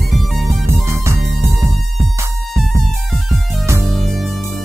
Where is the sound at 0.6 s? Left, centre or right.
Right.